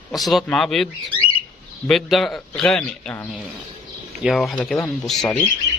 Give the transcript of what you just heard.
بس دوت معاه بيض، بيض ده غامق يعني. يا واحدة كده نبص عليه.